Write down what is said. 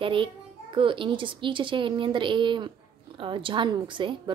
ત્યારે એક એની જે સ્પીચ છે એની અંદર એ જાન મૂકશે.